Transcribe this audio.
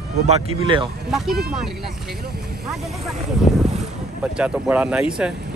वो बाकी भी ले आओ। बाकी भी सामान। हाँ, जल्दी। बच्चा तो बड़ा नाइस है।